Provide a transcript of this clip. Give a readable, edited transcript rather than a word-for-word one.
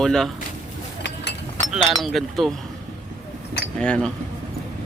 Wala. Wala nang ganito. Ayan o.